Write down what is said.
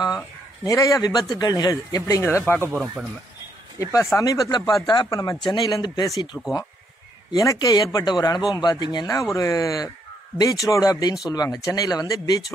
நிறைய விபத்துக்கள் நிகழுது எப்படிங்கிறத பார்க்க போகிறோம். இப்போ நம்ம சமீபத்தில் பார்த்தா, இப்போ நம்ம சென்னையிலேருந்து பேசிகிட்டு இருக்கோம். எனக்கே ஏற்பட்ட ஒரு அனுபவம் பார்த்தீங்கன்னா, ஒரு பீச் ரோடு அப்படின்னு சொல்லுவாங்க. சென்னையில் வந்து பீச்.